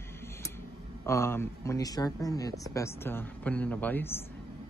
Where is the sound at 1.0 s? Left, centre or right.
Centre.